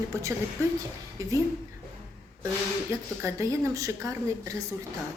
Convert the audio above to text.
Почали пити, він, як то кажуть, дає нам шикарний результат.